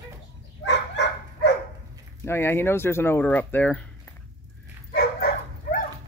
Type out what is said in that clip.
Oh yeah, he knows there's an odor up there.